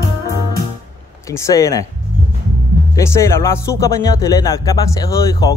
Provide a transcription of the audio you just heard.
Kênh C này. Kênh C là loa sub các bác nhá, thế nên là các bác sẽ hơi khó.